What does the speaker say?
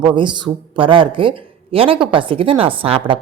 ரொம்பவே சூப்பராக இருக்குது. எனக்கு பசிக்குது, நான் சாப்பிட.